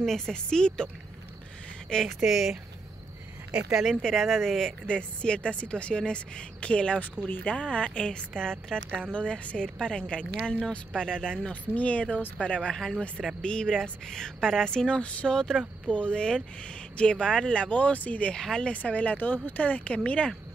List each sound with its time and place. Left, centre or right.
0.0 s speech: centre
1.9 s speech: centre
2.2 s speech: centre
3.5 s speech: centre
4.0 s speech: centre
4.8 s a woman's voice: centre
11.7 s a woman's voice: left
18.3 s speech: centre
18.7 s speech: left